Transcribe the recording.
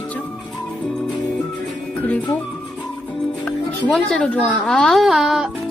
그리고 두 번째로 좋아하는.